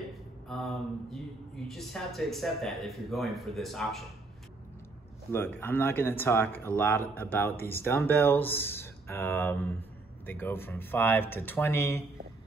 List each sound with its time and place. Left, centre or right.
0.5 s speech: centre
5.3 s speech: centre